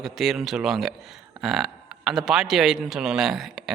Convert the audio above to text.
தேருன்னு சொல்லுவாங்க. அந்த பாட்டி வைத்தியம்னு சொல்லுங்களேன்.